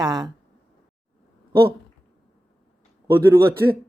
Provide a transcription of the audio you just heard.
어? 어디로 갔지?